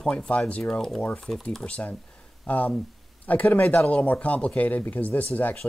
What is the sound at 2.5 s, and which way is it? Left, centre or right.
Speech, left.